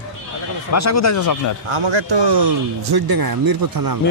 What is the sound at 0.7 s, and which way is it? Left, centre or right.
Speech, left.